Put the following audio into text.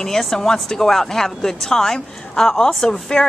And wants to go out and have a good time. Also very